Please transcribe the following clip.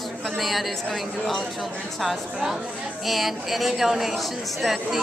From that is going to All Children's Hospital, and any donations that the